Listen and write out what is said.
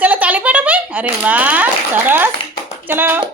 ચલો, તાલી પાડો ભાઈ. અરે વાહ, સરસ. ચલો.